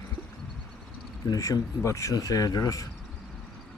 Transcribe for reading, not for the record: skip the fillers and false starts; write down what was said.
Güneşin batışını seyrediyoruz.